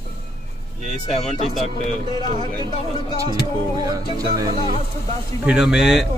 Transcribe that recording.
ये 70 तक होगा इंशाल्लाह। ठीक हो गया, चलें जी। फिर हमें।